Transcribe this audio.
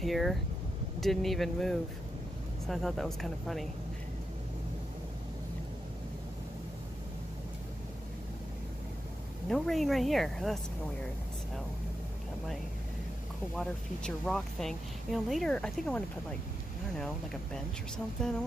Here didn't even move. So I thought that was kind of funny. No rain right here. That's kind of weird. So got my cool water feature rock thing. You know, later I think I want to put like, I don't know, like a bench or something. I